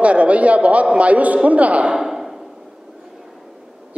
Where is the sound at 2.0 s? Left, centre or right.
Centre.